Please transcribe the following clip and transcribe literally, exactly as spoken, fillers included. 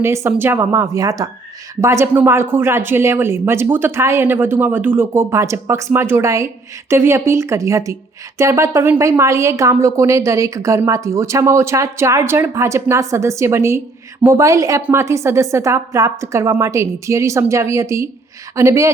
સમજાવવામાં આવ્યા હતા. ભાજપનું માળખું રાજ્ય લેવલે મજબૂત થાય અને વધુમાં વધુ લોકો ભાજપ પક્ષમાં જોડાય તેવી અપીલ કરી હતી. ત્યારબાદ પ્રવીણભાઈ માળીએ ગામ લોકોને દરેક ઘરમાંથી ઓછામાં ઓછા ચાર જણ ભાજપના સદસ્ય બની મોબાઈલ એપમાંથી સદસ્યતા પ્રાપ્ત કરવા માટેની થિયરી સમજાવી હતી અને બે.